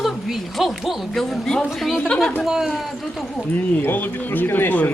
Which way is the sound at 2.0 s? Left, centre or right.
Centre.